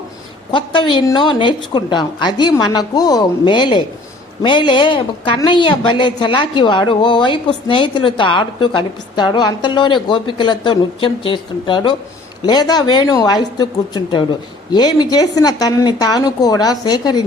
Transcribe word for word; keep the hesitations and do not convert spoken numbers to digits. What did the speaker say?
కొత్తవి ఎన్నో నేర్చుకుంటాం. అది మనకు మేలే మేలే. కన్నయ్య భలే చలాకివాడు. ఓవైపు స్నేహితులతో ఆడుతూ కనిపిస్తాడు. అంతలోనే గోపికలతో నృత్యం చేస్తుంటాడు, లేదా వేణువు వాయిస్తూ కూర్చుంటాడు. ఏమి చేసినా తనని తాను కూడా సేకరి.